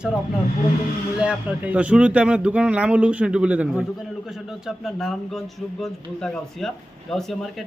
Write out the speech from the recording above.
এছাড়াও আপনার পুরাতন মিলে আপনার তো শুরুতে আপনার দোকানের নাম ও লোকেশন একটু বলে দেন ভাই। আমার দোকানের লোকেশনটা হচ্ছে আপনার নারায়ণগঞ্জ, রূপগঞ্জ, ভুলতা, গাউসিয়া, গাউসিয়া মার্কেট।